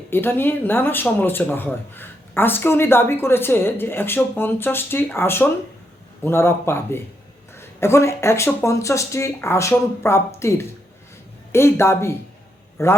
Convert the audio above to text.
এটা নিয়ে নানা সমালোচনা হয়। আজকে উনি দাবি করেছে যে 150টি আসন ওনারা পাবে। এখন 150টি আসন প্রাপ্তির এই দাবি।